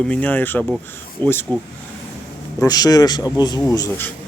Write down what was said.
Поміняєш або оську розшириш, або звузиш.